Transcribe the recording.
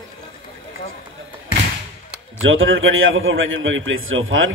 Jotono kani yapha khoroknani bagwi please rok phan.